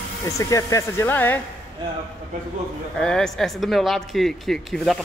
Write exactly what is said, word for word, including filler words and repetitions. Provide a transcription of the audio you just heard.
Esse aqui é peça de lá, é? É, a peça do azul. É, essa do meu lado que, que, que dá pra